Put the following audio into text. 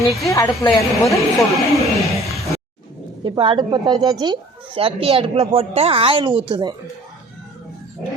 பண்ணிட்டு அடுப்பில் ஏற்றும் போது சொல்லுவேன். இப்போ அடுப்பை வச்சாச்சு. சட்டி அடுப்பில் போட்டேன், ஆயில் ஊற்றுதேன்.